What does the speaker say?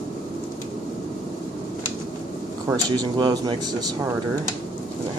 Of course, using gloves makes this harder than it